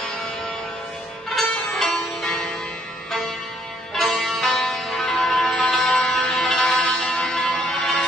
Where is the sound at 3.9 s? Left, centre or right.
Centre.